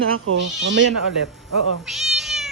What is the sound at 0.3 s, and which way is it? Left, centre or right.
Speech, right.